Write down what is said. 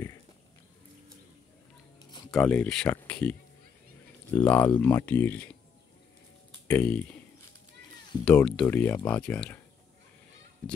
কালের সাক্ষী লাল মাটির এই দরদরিয়া বাজার।